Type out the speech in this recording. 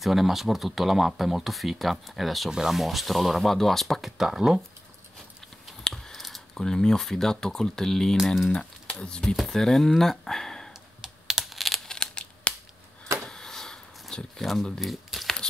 Ma soprattutto la mappa è molto fica e adesso ve la mostro. Allora vado a spacchettarlo con il mio fidato coltellinen svizzeren, cercando di